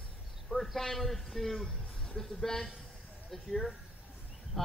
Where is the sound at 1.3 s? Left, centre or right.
Centre.